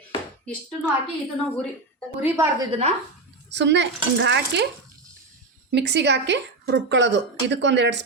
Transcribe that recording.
ಇಷ್ಟನ್ನು ಹಾಕಿ ಇದನ್ನು ಹುರಿಬಾರ್ದು. ಇದನ್ನು ಸುಮ್ಮನೆ ಹಿಂಗೆ ಹಾಕಿ ಮಿಕ್ಸಿಗೆ ಹಾಕಿ ರುಬ್ಕೊಳ್ಳೋದು. ಇದಕ್ಕೊಂದು 2.